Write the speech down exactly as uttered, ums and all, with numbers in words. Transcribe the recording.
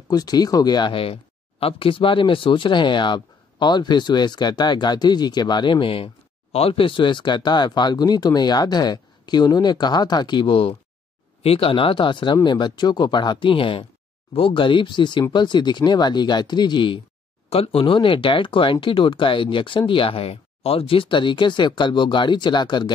कुछ ठीक हो गया है, अब किस बारे में सोच रहे हैं आप? और फिर सुरेश कहता है गायत्री जी के बारे में। और फिर सुरेश कहता है फाल्गुनी तुम्हें याद है कि उन्होंने कहा था कि वो एक अनाथ आश्रम में बच्चों को पढ़ाती हैं, वो गरीब सी सिंपल सी दिखने वाली गायत्री जी, कल उन्होंने डैड को एंटीडोट का इंजेक्शन दिया है और जिस तरीके से कल वो गाड़ी चलाकर गए।